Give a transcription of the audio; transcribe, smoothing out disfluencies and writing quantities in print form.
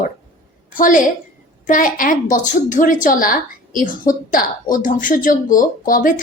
ফলে প্রায় এক বছর ধরে চলা এই হত্যা ও ধ্বংসযজ্ঞ কবে